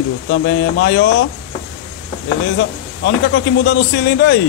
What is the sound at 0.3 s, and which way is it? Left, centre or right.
Speech, left.